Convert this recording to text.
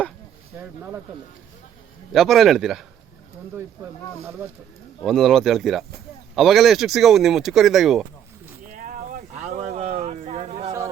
ವ್ಯಾಪಾರ ಏನು ಹೇಳ್ತೀರಾ? 1.40 ಹೇಳ್ತೀರಾ. ಅವಾಗೆಲ್ಲ ಎಷ್ಟಕ್ಕೆ ಸಿಗೋವು ನಿಮ್ಮ ಚಿಕ್ಕವರಿದ್ದಾಗ ಇವು? ಆವಾಗ.